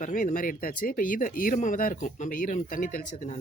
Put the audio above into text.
பாருங்கள், இந்த மாதிரி எடுத்தாச்சு. இப்போ இது ஈரமாக தான் இருக்கும், நம்ம ஈரம் தண்ணி தெளிச்சதுனால.